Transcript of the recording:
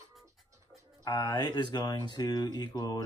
I is going to equal, what